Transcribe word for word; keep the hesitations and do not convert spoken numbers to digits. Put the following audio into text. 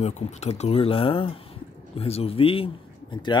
Meu computador lá, eu resolvi, entre